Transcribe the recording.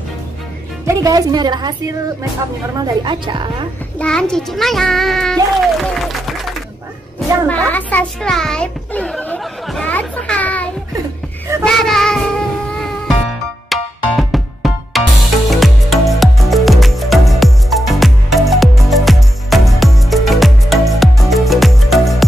Jadi guys, ini adalah hasil make up new normal dari Aca dan Cici Maya. Yeay! Jangan lupa subscribe, like, dan subscribe. Dadah.